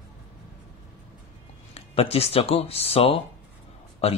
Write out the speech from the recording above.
25 चको 100 और।